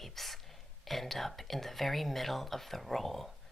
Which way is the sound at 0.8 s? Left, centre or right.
Centre.